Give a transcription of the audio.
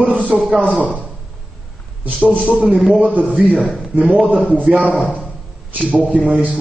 Бързо се отказват. Защо? Защото не могат да видят, не могат да повярват, че Бог има изход.